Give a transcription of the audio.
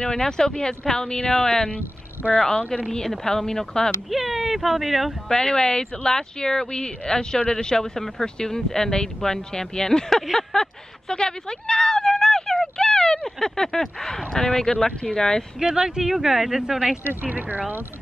And now Sophie has a Palomino, and we're all gonna be in the Palomino Club. Yay, Palomino. But anyways, last year we showed at a show with some of her students and they won champion. So Gabby's like, no, they're not here again. Anyway, good luck to you guys. Good luck to you guys. It's so nice to see the girls.